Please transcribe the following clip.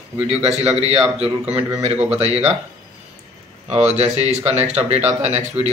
Video कैसी लग रही है आप ज़रूर कमेंट में मेरे को बताइएगा। और जैसे ही इसका नेक्स्ट अपडेट आता है, नेक्स्ट वीडियो।